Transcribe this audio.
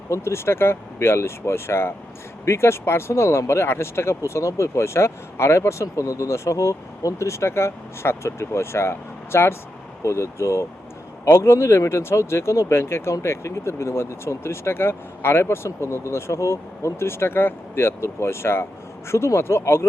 29 টাকা 42 পয়সা। বিকাশ পার্সোনাল নাম্বারে 28 টাকা 95 পয়সা, 2.5% প্রণোদনা সহ 29 টাকা 67 পয়সা, চার্জ প্রযোজ্য। অগ্রণী রেমিটেন্স হাউস যে কোনো ব্যাংক অ্যাকাউন্টে এক রিঙ্গিতের বিনিময় দিচ্ছে 29 টাকা, 2.5% প্রণোদনা সহ 29 টাকা 73 পয়সা। শুধুমাত্র অগ্রণী।